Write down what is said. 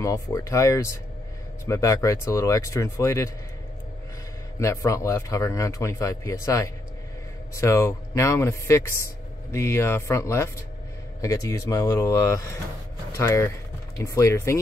All four tires. So my back right's a little extra inflated, and that front left hovering around 25 PSI. So now I'm going to fix the front left. I got to use my little tire inflator thingy.